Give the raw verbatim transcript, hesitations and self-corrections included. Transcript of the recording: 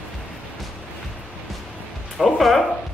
Okay.